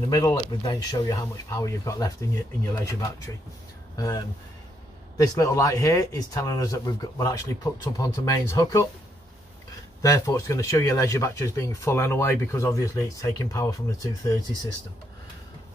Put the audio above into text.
The middle, it would then show you how much power you've got left in your leisure battery. This little light here is telling us that we're actually hooked up onto mains hookup. Therefore, it's going to show your leisure battery as being full anyway, because obviously it's taking power from the 230 system.